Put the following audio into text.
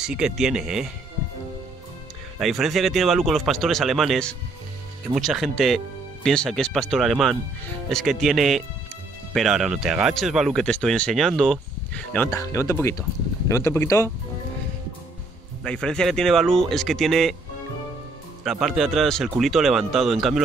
Sí que tiene, ¿eh? La diferencia que tiene Balú con los pastores alemanes, que mucha gente piensa que es pastor alemán, es que tiene... Pero ahora no te agaches, Balú, que te estoy enseñando. Levanta, levanta un poquito. Levanta un poquito. La diferencia que tiene Balú es que tiene la parte de atrás, el culito levantado. En cambio,